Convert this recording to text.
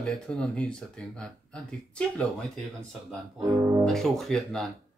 Leh thunawn hi insateng a dik chiah lo maithei a kan sak dan pawh hi a thluk hriat nan.